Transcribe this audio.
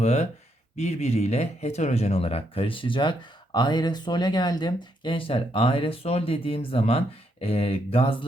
Birbiriyle heterojen olarak karışacak. Aerosole geldim. Gençler, aerosol dediğim zaman gazlı.